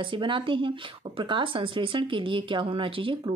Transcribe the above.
से बनाते हैं। और प्रकाश संश्लेषण के लिए क्या होना चाहिए?